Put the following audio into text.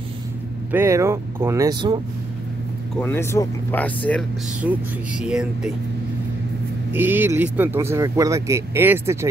Pero con eso va a ser suficiente. Y listo, entonces recuerda que este